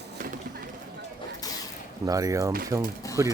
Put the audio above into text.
날이 엄청 흐리.